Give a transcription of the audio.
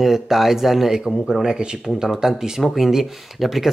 Tizen e comunque non è che ci puntano tantissimo, quindi le applicazioni.